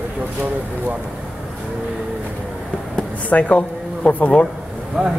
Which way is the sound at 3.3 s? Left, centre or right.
Left.